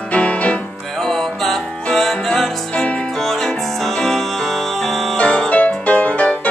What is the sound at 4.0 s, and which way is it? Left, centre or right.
Music, centre.